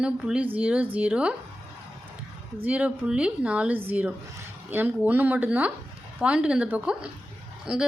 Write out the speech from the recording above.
1.00, 0.40. நமக்கு ஒன்று மட்டும்தான். பாயிண்ட்டுக்கு இந்த பக்கம் இங்கே.